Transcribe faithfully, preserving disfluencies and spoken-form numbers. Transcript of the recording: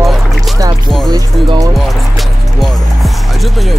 It stops the glitch from going. Water, water. I drip in your.